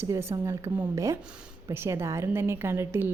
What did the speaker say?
ദിവസങ്ങൾക്ക് മുമ്പേ. പക്ഷേ അതാരും തന്നെ കണ്ടിട്ടില്ല.